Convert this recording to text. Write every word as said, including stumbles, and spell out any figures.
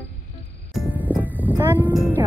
짠!